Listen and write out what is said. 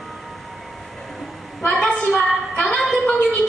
私は科学コミュニ